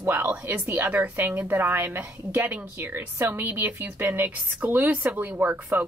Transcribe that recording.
Well, is the other thing that I'm getting here. So maybe if you've been exclusively work